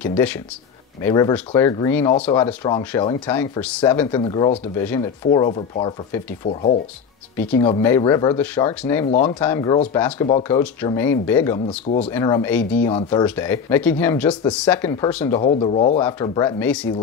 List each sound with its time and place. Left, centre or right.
0.0 s speech: centre
10.6 s speech: centre